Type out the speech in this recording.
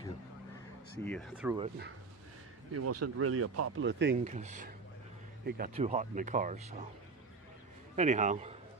See through it. It wasn't really a popular thing because it got too hot in the car. So anyhow,